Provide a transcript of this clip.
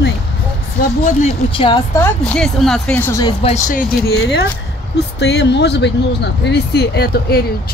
Свободный участок. Здесь у нас, конечно же, есть большие деревья, кусты. Может быть, нужно привести эту area.